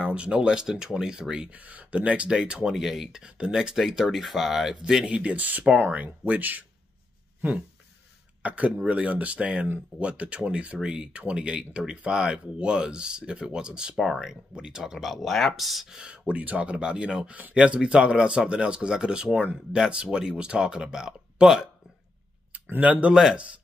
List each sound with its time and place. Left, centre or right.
0.0 s speech: right
1.5 s speech: right
2.3 s speech: centre
3.5 s speech: centre
5.0 s speech: right
8.4 s speech: right
13.9 s speech: centre
14.2 s speech: centre
16.0 s speech: right
22.8 s speech: right